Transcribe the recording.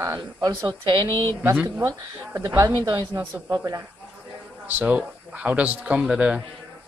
And also tennis, basketball, but the badminton is not so popular. So how does it come that a